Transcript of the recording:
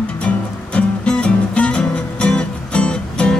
(no speech)